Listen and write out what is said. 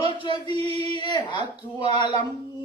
Notre vie et à toi l'amour.